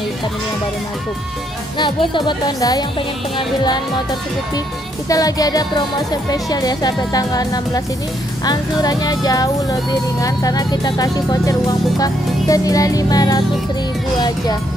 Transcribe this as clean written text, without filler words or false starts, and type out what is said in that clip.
Hitam ini yang baru masuk. Nah, buat sobat Honda yang pengen pengambilan motor Scoopy, kita lagi ada promo spesial ya sampai tanggal 16 ini. Angsurannya jauh lebih ringan karena kita kasih voucher uang muka senilai 500.000 aja.